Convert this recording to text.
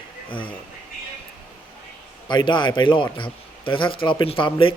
ไปได้ไปรอดนะครับ แต่ถ้าเราเป็นฟาร์มเล็ก